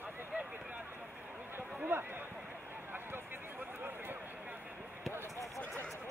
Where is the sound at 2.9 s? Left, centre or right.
Right.